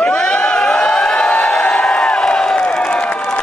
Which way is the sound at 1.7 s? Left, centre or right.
Centre.